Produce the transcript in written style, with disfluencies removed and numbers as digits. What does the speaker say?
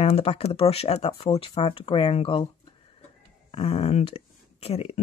Down the back of the brush at that 45-degree angle and get it.